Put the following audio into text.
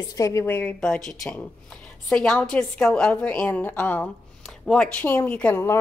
February budgeting. So y'all just go over and watch him. You can learn.